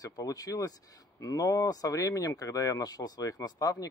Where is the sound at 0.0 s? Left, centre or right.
Left.